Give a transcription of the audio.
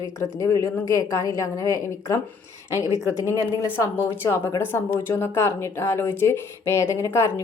വിക്രത്തിന്റെ വിളിയൊന്നും കേൾക്കാനില്ല. അങ്ങനെ വിക്രത്തിന് ഇനി എന്തെങ്കിലും സംഭവിച്ചോ, അപകടം സംഭവിച്ചോ എന്നൊക്കെ അറിഞ്ഞിട്ട് ആലോചിച്ച് വേദ ഇങ്ങനെ കരഞ്ഞു.